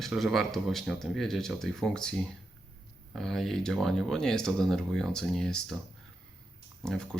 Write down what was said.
Myślę, że warto właśnie o tym wiedzieć, o tej funkcji, jej działaniu, bo nie jest to denerwujące, nie jest to wkurzające.